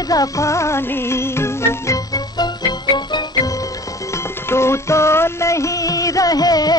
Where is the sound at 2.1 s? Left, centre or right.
Left.